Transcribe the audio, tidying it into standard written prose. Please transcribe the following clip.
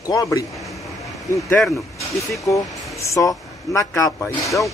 Cobre interno e ficou só na capa. Então,